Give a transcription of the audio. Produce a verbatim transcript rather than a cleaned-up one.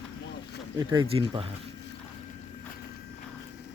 এটাই জিন পাহাড়।